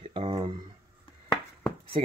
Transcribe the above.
I think